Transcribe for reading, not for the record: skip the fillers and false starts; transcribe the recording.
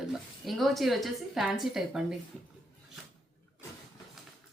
ఇంకో చీర వచ్చేసి ఫ్యాన్సీ టైప్ అండి.